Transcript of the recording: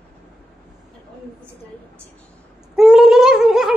আর অন্য কিছু ডাল হচ্ছে।